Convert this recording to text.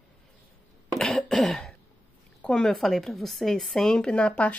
Como eu falei pra vocês, sempre na parte